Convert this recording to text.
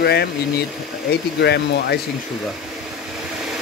Gram, you need 80 gram more icing sugar.